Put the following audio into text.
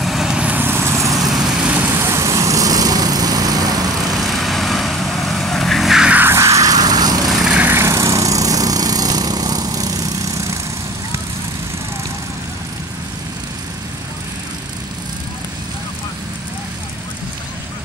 (no speech)